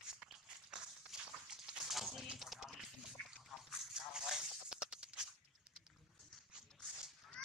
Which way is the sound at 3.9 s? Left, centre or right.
Centre.